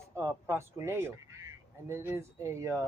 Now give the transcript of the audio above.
Proskuneo, and it is a